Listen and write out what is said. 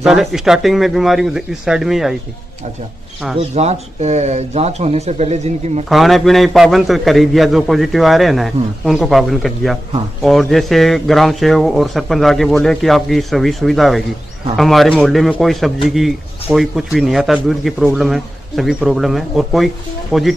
पहले स्टार्टिंग में बीमारी इस साइड में ही आई थी। अच्छा। हाँ। जो जांच होने से पहले जिनकी खाने पीने की पाबंद तो कर ही दिया, जो पॉजिटिव आ रहे हैं ना उनको पाबंद कर दिया। हाँ। और जैसे ग्राम सेवक और सरपंच आके बोले कि आपकी सभी सुविधा होगी। हाँ। हमारे मोहल्ले में कोई सब्जी की कोई कुछ भी नहीं आता, दूध की प्रॉब्लम है, सभी प्रॉब्लम है और कोई पॉजिटिव।